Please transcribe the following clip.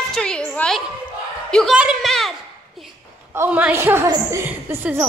After you, right? You got him mad. Oh my god. This is a